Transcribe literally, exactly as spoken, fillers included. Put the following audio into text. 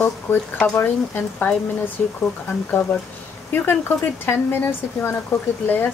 Cook with covering, and five minutes you cook uncovered. You can cook it ten minutes if you wanna cook it less.